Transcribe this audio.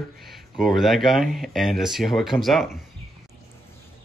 Go over that guy and see how it comes out.